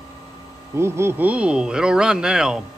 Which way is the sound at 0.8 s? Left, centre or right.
Right.